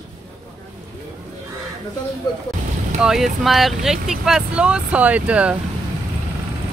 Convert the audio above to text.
Oh, hier ist mal richtig was los heute.